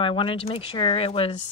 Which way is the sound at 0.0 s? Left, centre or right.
Centre.